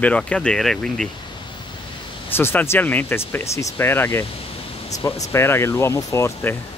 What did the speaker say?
A cadere, quindi sostanzialmente si spera che l'uomo forte.